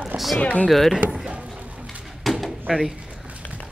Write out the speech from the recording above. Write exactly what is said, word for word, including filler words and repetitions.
It's looking good. Ready.